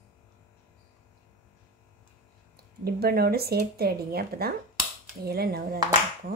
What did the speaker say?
ரிப்பனோடு சேர்த்து அடிங்க, அப்போ தான் இலை நவராத இருக்கும்.